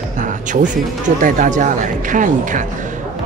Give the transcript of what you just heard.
那球叔就带大家来看一看。